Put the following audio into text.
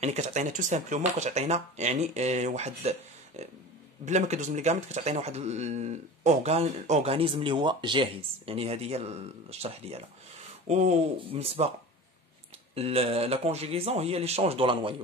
يعني كتعطينا tout simplement، كتعطينا يعني واحد بلا ما كدوز من les gamètes، كتعطينا واحد ال organisme اللي هو جاهز. يعني هذه هي الشرح ديالها. وبالنسبة la conjugaison هي l'échange de la noyau.